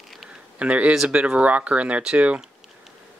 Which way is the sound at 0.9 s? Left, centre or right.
Centre.